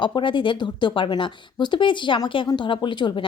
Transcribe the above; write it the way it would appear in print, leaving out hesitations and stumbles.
অপরাধীদের ধরতেও পারবে না। বুঝতে পেরেছিস? আমাকে এখন ধরা পড়লে চলবে না।